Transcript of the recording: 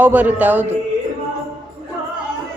ಬರುತ್ತೆ, ಹೌದು.